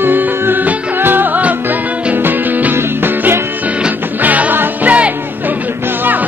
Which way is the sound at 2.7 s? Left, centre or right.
Right.